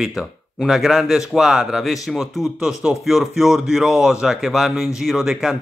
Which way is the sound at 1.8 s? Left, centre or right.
Centre.